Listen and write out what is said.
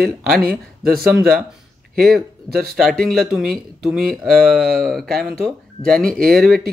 आणि जर समजा हे जर स्टार्टिंगला तुम्ही काय म्हणतो, ज्यांनी एअरवे.